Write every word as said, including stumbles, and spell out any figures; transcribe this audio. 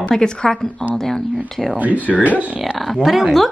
Like it's cracking all down here too. Are you serious? Yeah. Why? But it looks